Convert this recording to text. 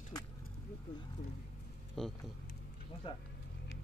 Musa.